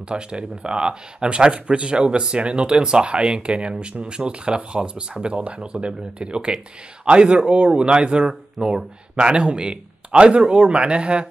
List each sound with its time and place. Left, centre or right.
0.1 s speech: right